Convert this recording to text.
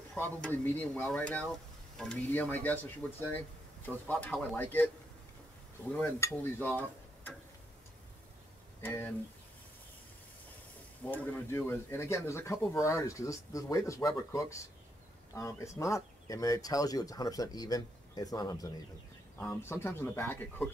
Probably medium well right now, or medium, I guess I would say. So it's about how I like it. So we're going to go ahead and pull these off. And what we're going to do is, and again, there's a couple varieties, because the way this Weber cooks, it's not, I mean, it tells you it's 100% even. It's not 100% even. Sometimes in the back it cooks.